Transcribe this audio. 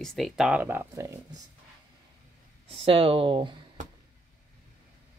They thought about things. So.